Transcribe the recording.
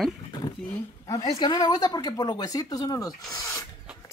Sí. Es que a mí me gusta porque por los huesitos uno los...